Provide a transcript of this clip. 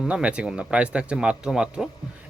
Matching ওড়না। Price থাকছে মাত্র মাত্র।